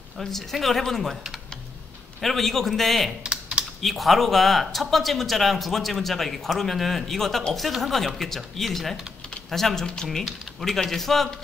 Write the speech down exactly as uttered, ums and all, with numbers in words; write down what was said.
생각을 해보는 거예요. 여러분, 이거 근데 이 괄호가 첫 번째 문자랑 두 번째 문자가 이게 괄호면은 이거 딱 없애도 상관이 없겠죠. 이해되시나요? 다시 한번 정- 정리. 우리가 이제 수학.